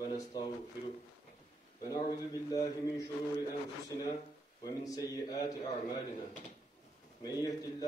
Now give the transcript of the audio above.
ونستغفره ونعوذ بالله من شرور أنفسنا ومن سيئات أعمالنا. من يهد.